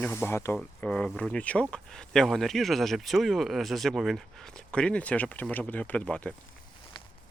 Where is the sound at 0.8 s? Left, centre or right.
Centre.